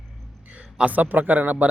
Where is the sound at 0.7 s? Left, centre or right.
Right.